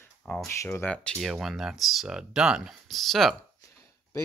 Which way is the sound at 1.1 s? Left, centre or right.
Centre.